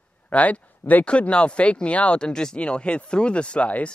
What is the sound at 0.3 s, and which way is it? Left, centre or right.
Speech, left.